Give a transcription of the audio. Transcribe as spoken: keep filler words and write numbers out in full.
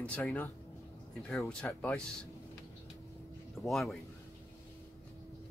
Cantina, Imperial Tap Base, the Y-Wing.